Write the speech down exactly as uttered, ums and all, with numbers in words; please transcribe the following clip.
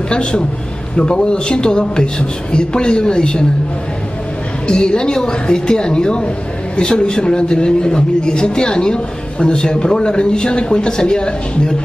Descalzo lo pagó a doscientos dos pesos y después le dio un adicional. Y el año, este año, eso lo hizo durante el año dos mil diez. Este año, cuando se aprobó la rendición de cuentas, salía de